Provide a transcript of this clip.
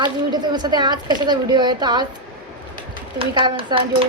आज व्हिडिओ तुम्ही सध्या आज कशाचा व्हिडिओ आहे? तर आज तुम्ही काय म्हणता, जेवढं.